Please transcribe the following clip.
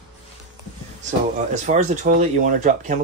So as far as the toilet, you want to drop chemical.